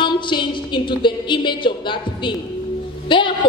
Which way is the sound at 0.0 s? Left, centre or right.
Left.